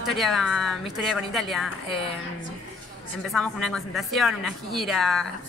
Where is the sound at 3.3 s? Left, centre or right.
Centre.